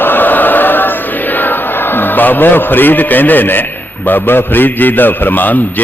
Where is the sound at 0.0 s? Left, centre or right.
Left.